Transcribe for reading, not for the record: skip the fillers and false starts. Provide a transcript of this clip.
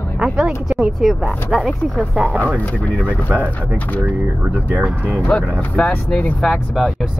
I feel like Jimmy too, but that makes me feel sad. I don't even think we need to make a bet. I think we're just guaranteeing we're going to have sushi. Fascinating facts about Yosemite.